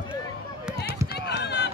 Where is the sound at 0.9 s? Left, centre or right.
Centre.